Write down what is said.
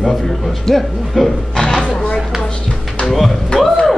Enough of your question. Yeah. Good. That's a great question. It was.